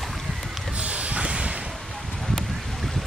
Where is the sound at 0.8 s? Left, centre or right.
Right.